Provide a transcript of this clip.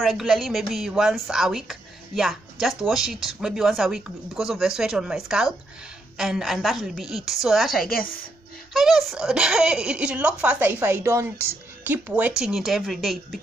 Regularly, maybe once a week. Yeah, just wash it maybe once a week because of the sweat on my scalp, and that will be it. So that I guess it will lock faster if I don't keep wetting it every day.